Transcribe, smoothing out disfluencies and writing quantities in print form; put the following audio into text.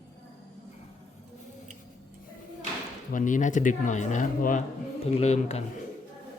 วันนี้น่าจะดึกหน่อยนะ เพราะว่าเพิ่งเริ่มกัน